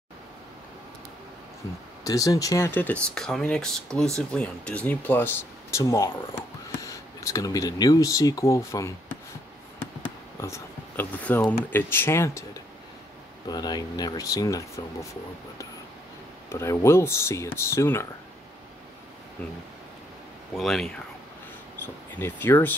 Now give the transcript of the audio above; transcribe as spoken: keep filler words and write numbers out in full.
Disenchanted is coming exclusively on Disney Plus tomorrow. It's gonna be the new sequel from of, of the film Enchanted. But I never seen that film before, but, uh, but I will see it sooner. Hmm. Well, anyhow. So, and if you're